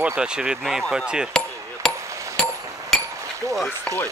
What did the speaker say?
Вот очередные потери. Стой.